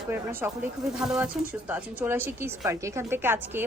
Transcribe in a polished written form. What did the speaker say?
আপনারা সকলেই খুবই ভালো আছেন, সুস্থ আছেন। চলে আসি কিস পার্ক। এখান থেকে আজকে।